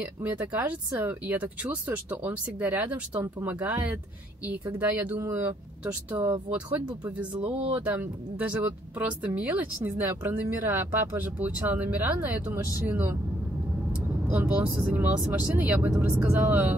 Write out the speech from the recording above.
Мне так кажется, я так чувствую, что он всегда рядом, что он помогает. И когда я думаю, то, что вот хоть бы повезло, там даже вот просто мелочь, не знаю, про номера. Папа же получал номера на эту машину. Он полностью занимался машиной, я об этом рассказала.